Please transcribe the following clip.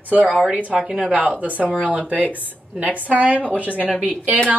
So they're already talking about the Summer Olympics next time, which is going to be in